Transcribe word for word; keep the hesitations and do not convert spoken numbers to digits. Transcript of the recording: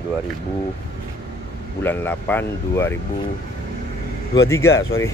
dua ribu bulan delapan dua ribu dua puluh tiga, sorry.